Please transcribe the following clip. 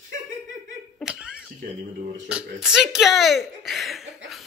She can't even do it with a straight face. She can't.